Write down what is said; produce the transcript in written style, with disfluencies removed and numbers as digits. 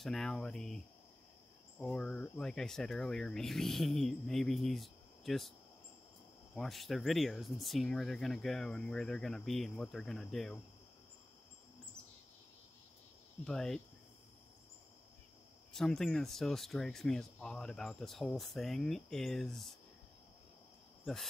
Personality, or like I said earlier, maybe he's just watched their videos and seen where they're gonna go and where they're gonna be and what they're gonna do. But something that still strikes me as odd about this whole thing is the